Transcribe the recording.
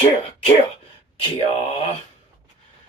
Kia, Kia, Kia.